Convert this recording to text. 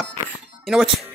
You know what?